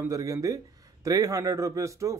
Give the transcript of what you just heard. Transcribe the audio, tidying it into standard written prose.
జరిగింది. 300 rupees to.